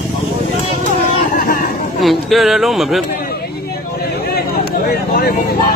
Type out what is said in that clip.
ကယ်တယ်လို့မဖြစ်။